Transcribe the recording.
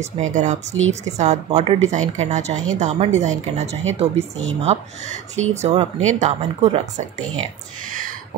इसमें अगर आप स्लीव्स के साथ बॉर्डर डिज़ाइन करना चाहें, दामन डिज़ाइन करना चाहें तो भी सेम आप स्लीव्स और अपने दामन को रख सकते हैं।